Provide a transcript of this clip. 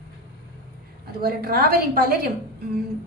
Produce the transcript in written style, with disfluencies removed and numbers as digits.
അതുപോലെ ട്രാവലിംഗ് പലരും.